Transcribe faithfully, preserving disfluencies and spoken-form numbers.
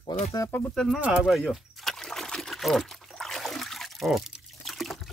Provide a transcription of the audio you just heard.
Pode até pra botar ele na água aí, ó. Ó. Ó.